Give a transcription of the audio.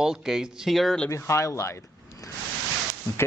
Case here, let me highlight. Okay.